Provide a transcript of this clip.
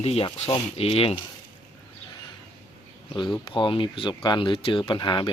ที่อยากซ่อมเอง หรือพอมีประสบการณ์หรือเจอปัญหาแบบ